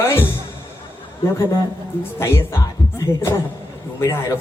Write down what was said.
ฮ้ย แล้วคณะ ไสยศาสตร์ ไสยศาสตร์ อยู่ไม่ได้หรอก